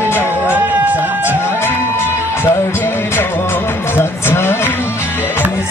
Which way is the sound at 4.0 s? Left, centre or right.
Left.